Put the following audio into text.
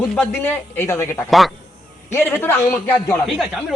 বুধবার দিনে এই দাদাকে টাকা দেবে। এর ভেতরে আমাকে আর জড়াবে। ঠিক আছে, আমি।